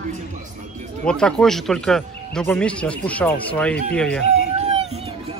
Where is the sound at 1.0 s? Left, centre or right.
Centre.